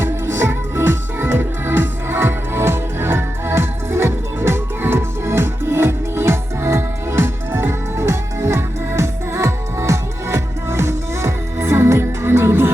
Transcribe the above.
ให้ฉัน ให้ฉันมั่นใจ เธอนั้นคิดเหมือนกันช่วย give me a sign ตั้งเวลาห้ามสาย ทำเวลาไหนดี